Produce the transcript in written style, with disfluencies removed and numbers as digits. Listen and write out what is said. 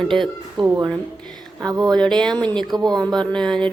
പോവാണ്. അപ്പോൾ ഓലോട് ഞാൻ മുന്നിലേക്ക് പോകാൻ പറഞ്ഞു. ഞാനൊരു.